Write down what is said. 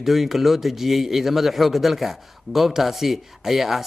Ujeedooyinka loo dejiyey ciidamada xoogga dalka goobtaasi ayaa ah.